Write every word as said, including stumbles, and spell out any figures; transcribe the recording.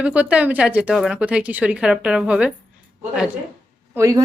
করতে আমি আর যেতে হবে না, কোথায় কি শরীর খারাপ টারাপ হবে। ওই।